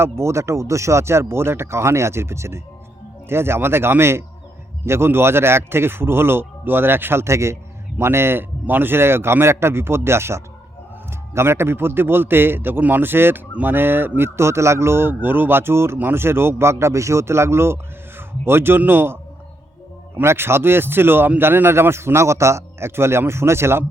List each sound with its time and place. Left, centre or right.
0.0 s speech: right
3.2 s a man's voice: right
8.6 s a man's voice: right
14.2 s a man's voice: right
20.2 s a man's voice: right